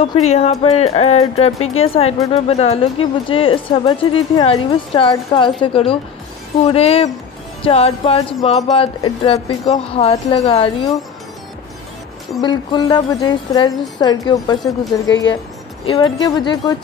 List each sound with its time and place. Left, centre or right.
0.0 s a woman's voice: left
12.4 s a woman's voice: centre
15.8 s a woman's voice: centre